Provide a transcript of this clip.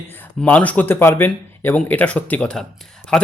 মানুষ করতে পারবেন এবং এটা সত্যি কথা। হাতে।